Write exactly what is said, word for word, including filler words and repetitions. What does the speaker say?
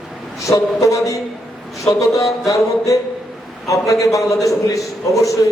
সত্যবাদী, সততা যার মধ্যে, আপনাকে বাংলাদেশ পুলিশ অবশ্যই।